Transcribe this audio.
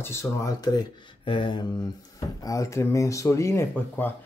Ci sono altre mensoline, poi qua.